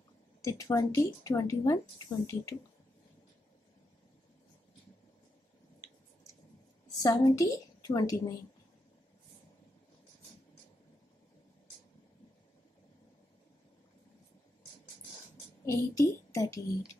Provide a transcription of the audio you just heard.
The 20, 21, 22, 70, 29, 80, 38.